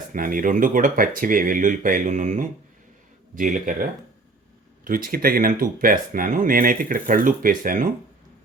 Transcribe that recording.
ఈ రెండు కూడా పచ్చివే, వెల్లుల్లిపాయలు నున్ను జీలకర్ర. రుచికి తగినంత ఉప్పు వేస్తున్నాను. నేనైతే ఇక్కడ కళ్ళు ఉప్పు వేసాను.